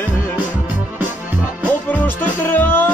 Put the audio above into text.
Pa oproštaj.